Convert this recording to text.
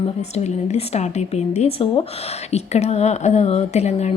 Festival అనేది start అయిపోయింది. So ఇక్కడ తెలంగాణ.